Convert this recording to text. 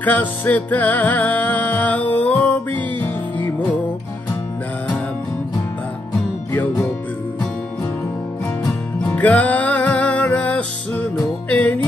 かせた帯紐南蛮屏風ガラスの絵に。